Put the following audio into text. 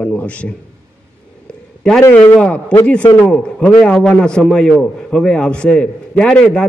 આવશે. ત્યારે એવા પોઝિશનો હવે આવવાના સમયો હવે આવશે ત્યારે.